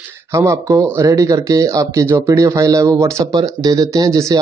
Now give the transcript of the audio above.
हम आपको रेडी करके आपकी जो PDF file है वो व्हाट्सएप पर दे देते हैं, जिसे।